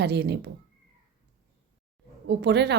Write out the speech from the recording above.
ছাড়িয়ে নেব। উপরের।